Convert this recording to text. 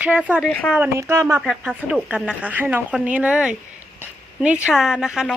เคสวัสดีค่ะ วันนี้ก็มาแพ็คพัสดุกันนะคะ ให้น้องคนนี้เลย นิชานะคะน้อง